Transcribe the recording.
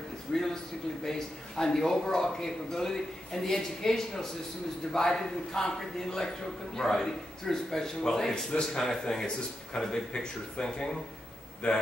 It's realistically based on the overall capability, and the educational system is divided and conquered the intellectual community through specialization. Well, it's this kind of thing, it's this kind of big picture thinking that